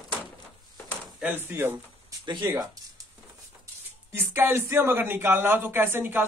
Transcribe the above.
LCM देखिएगा, इसका LCM अगर निकालना हो तो कैसे निकाल।